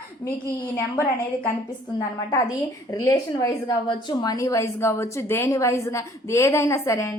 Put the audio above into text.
మీకు ఈ నెంబర్ అనేది కనిపిస్తుంది అనమాట. అది రిలేషన్ వైజ్ కావచ్చు, మనీ వైజ్ కావచ్చు, దేని వైజ్గా ఏదైనా సరే.